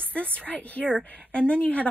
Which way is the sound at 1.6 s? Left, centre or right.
Left.